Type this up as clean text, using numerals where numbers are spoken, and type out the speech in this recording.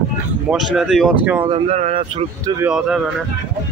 Mashinada yotgan odamlar mana turibdi bu yoqda mana.